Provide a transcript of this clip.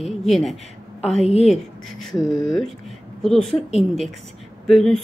Yenə ayır kükürd vurulsun indeks, bölünsün.